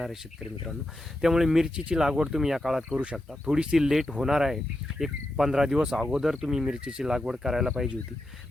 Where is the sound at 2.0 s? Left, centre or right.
Centre.